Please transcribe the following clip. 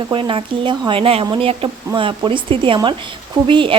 করে না কিনলে হয় না, এমনই একটা পরিস্থিতি আমার খুবই।